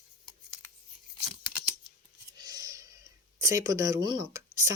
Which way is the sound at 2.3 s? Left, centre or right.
Centre.